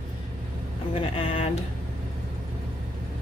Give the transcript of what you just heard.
I'm going to add